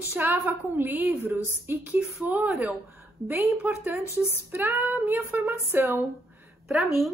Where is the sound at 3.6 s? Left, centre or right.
Right.